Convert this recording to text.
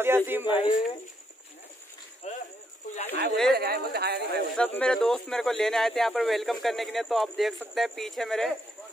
असीम भाई, सब मेरे दोस्त मेरे को लेने आए थे यहाँ पर welcome करने के लिए। तो आप देख सकते हैं पीछे मेरे।